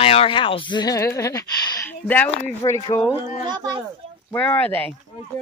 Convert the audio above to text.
Our house. That would be pretty cool. Where are they?